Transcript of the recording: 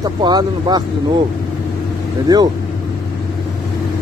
Porrada no barco de novo. Entendeu?